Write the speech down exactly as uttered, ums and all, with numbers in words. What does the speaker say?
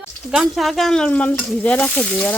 গামছা আগে আনলে মানুষ ভিজায় রাখে দিয়ে।